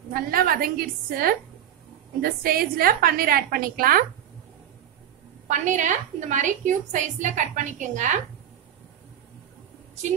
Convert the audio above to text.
நல்லா வதங்கிடுச்சு. இந்த ஸ்டேஜ்ல பன்னீர் ஆட் பண்ணிக்கலாம். பன்னீரை இந்த மாதிரி கியூப் சைஸ்ல கட் பண்ணிக்கோங்க. சின்ன